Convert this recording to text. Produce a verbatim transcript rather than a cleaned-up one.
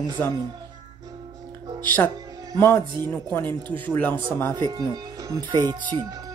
Zanmi. Chak madi nou konnen m toujou la ansanm avèk nou. M fè etid.